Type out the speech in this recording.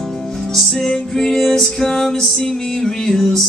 Saying greetings, come and see me real.